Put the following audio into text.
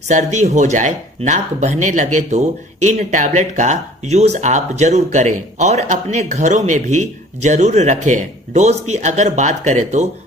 सर्दी हो जाए, नाक बहने लगे तो इन टैबलेट का यूज आप जरूर करें और अपने घरों में भी जरूर रखें। डोज की अगर बात करें तो